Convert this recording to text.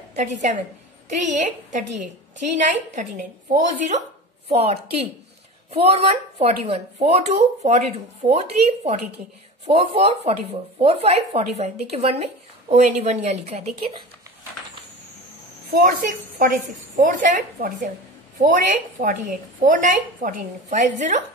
37, 38 38, 39 39, 40 40, 41 41, 42 42, 43 43, 44 44, 45 45। देखिए 1 में ONE 1 यहाँ लिखा है, देखिए ना। 46 46, 47 47, 48 48, 49 49, 50।